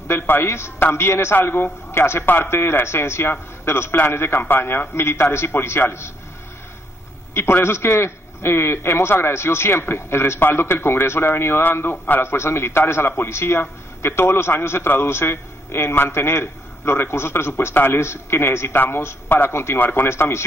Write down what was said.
Del país también es algo que hace parte de la esencia de los planes de campaña militares y policiales. Y por eso es que hemos agradecido siempre el respaldo que el Congreso le ha venido dando a las fuerzas militares, a la policía, que todos los años se traduce en mantener los recursos presupuestales que necesitamos para continuar con esta misión.